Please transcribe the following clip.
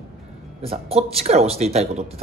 皆さん、こっちから押して痛いことって。